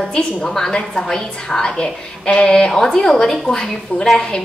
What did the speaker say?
之前嗰晚咧就可以搽嘅。我知道嗰啲貴婦咧係。